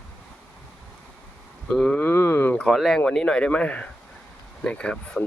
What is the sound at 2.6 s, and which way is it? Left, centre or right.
Speech, centre.